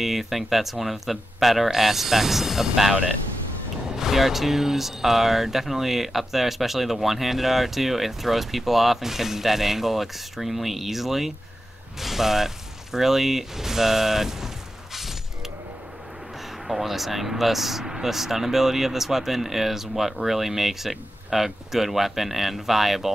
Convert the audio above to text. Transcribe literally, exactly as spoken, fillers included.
Think that's one of the better aspects about it. The R twos are definitely up there, especially the one-handed R two. It throws people off and can dead angle extremely easily. But really, the... what was I saying? The, the stun ability of this weapon is what really makes it a good weapon and viable.